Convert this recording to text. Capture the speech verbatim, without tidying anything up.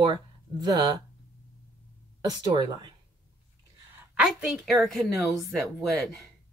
The a storyline. I think Erica knows that what